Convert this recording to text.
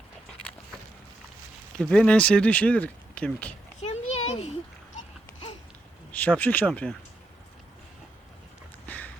Köpeğin en sevdiği şeydir kemik. Şampiyon. Şapşik şampiyon.